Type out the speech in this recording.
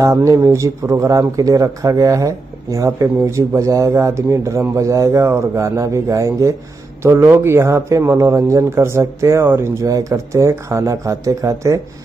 सामने music programme के लिए रखा गया है। यहाँ पे म्यूजिक बजाएगा आदमी, ड्रम बजाएगा और गाना भी गाएंगे, तो लोग यहाँ पे मनोरंजन कर सकते हैं और एंजॉय करते हैं खाना खाते खाते।